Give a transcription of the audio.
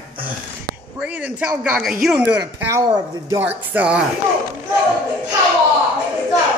Brayden, tell Gaga you don't know the power of the dark side. You don't know the power of the dark.